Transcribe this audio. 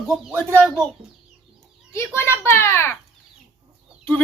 ওইদিকে বউ। কি কোন আব্বা? তুমি।